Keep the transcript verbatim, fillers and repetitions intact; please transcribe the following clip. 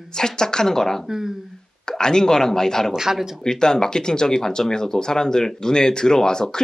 살짝 하는 거랑 음. 아닌 거랑 많이 다르거든요. 다르죠. 일단 마케팅적인 관점에서도 사람들 눈에 들어와서.